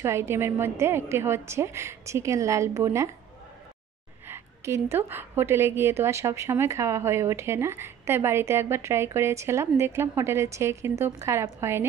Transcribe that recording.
আইটেমের মধ্যে একটি হচ্ছে চিকেন লাল ভুনা। কিন্তু হোটেলে গিয়ে তো আর সব সময় খাওয়া হয়ে ওঠে না, তাই বাড়িতে একবার ট্রাই করেছিলাম, দেখলাম হোটেলের চেয়ে কিন্তু খারাপ হয়নি।